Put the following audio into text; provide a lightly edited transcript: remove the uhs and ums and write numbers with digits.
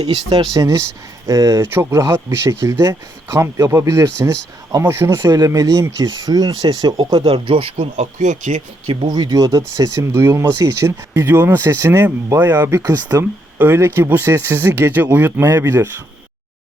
İsterseniz çok rahat bir şekilde kamp yapabilirsiniz. Ama şunu söylemeliyim ki suyun sesi o kadar coşkun akıyor ki bu videoda sesim duyulması için videonun sesini bayağı bir kıstım. Öyle ki bu ses sizi gece uyutmayabilir.